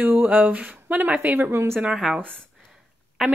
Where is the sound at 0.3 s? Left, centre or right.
Right.